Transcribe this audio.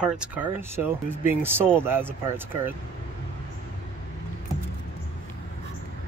Parts car, so it was being sold as a parts car.